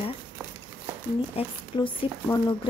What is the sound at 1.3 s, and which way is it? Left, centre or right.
Speech, centre.